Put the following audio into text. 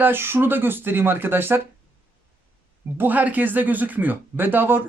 Şunu da göstereyim arkadaşlar. Bu herkeste gözükmüyor. Bedava.